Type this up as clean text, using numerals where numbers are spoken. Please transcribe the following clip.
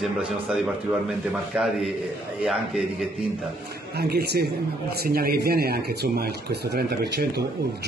Sembra siano stati particolarmente marcati e anche di che tinta. Anche il segnale che viene è anche, insomma, questo 30% o